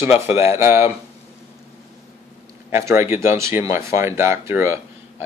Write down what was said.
Enough of that. After I get done seeing my fine doctor, I